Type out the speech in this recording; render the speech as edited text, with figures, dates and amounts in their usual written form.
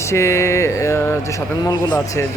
যে শপিং মলগুলো আছে।